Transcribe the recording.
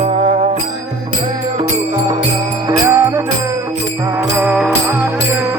Dnyandev Tukaram.